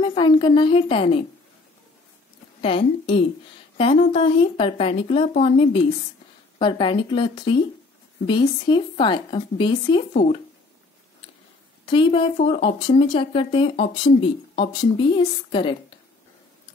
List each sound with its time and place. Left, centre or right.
0.0 s speech: centre
2.6 s speech: left
10.1 s speech: left
11.8 s speech: left